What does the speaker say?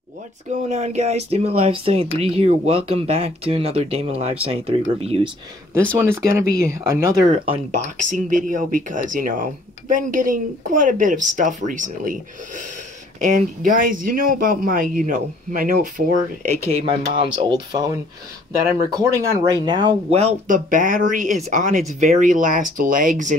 What's going on, guys? Damon Live 73 here. Welcome back to another Damon Live 73 reviews. This one is going to be another unboxing video because, you know, I've been getting quite a bit of stuff recently. And guys, you know about my, my Note 4, aka my mom's old phone, that I'm recording on right now? Well, the battery is on its very last legs, and